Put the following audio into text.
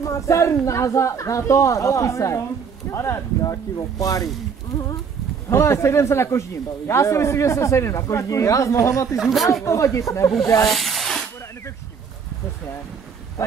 Ser na to, napis se. Nějaký opary. Hele, sejdem se na kožním. Já si myslím, že se sejdem na kožním. Já s nohama ty zuby. To vadit nebude. Přesně.